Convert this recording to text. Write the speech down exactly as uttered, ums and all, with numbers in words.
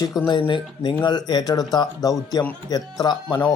രക്ഷിക്കുന്നതിന് നിങ്ങൾ ഏറ്റെടുത്ത ദൗത്യം എത്ര മനോഹരമാണ്.